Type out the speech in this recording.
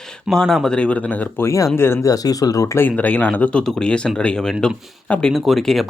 மானாமதுரை விருதுநகர் போய் அங்கேருந்து as usual ரூட்டில் இந்த ரயிலானது தூத்துக்குடியை சென்றடைய வேண்டும் அப்படின்னு கோரிக்கை.